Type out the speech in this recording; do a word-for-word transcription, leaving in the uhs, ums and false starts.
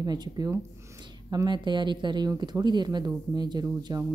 मैं चुकी हूँ। अब मैं तैयारी कर रही हूँ कि थोड़ी देर में धूप में ज़रूर जाऊँ।